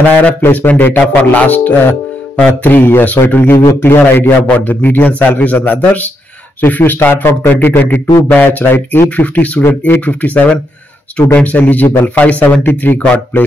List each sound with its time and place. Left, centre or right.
0.1 s a man's voice: left